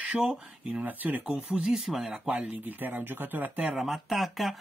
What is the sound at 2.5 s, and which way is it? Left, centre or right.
Speech, right.